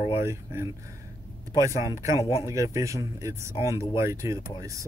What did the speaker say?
away, and the place I'm kind of wanting to go fishing, it's on the way to the place.